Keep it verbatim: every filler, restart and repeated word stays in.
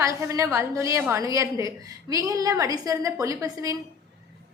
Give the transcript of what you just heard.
வாழ்கவென வாழ்ந்தொழிய வானுயர்ந்து வீங்கில்ல மடிசேர்ந்த பொலிபசுவின்.